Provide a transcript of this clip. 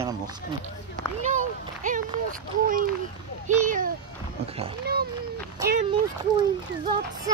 Animals. No animals going here. Okay. No animals going to that side.